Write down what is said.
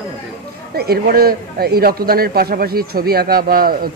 এরপরে এই রক্তদানের পাশাপাশি ছবি আঁকা বা